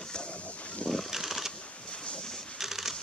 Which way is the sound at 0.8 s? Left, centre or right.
Left.